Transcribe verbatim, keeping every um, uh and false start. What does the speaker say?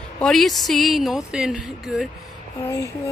What do you see? Nothing good. Alright.